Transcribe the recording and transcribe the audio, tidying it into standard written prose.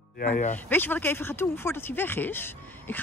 Ja. Weet je wat ik even ga doen voordat hij weg is? Ik ga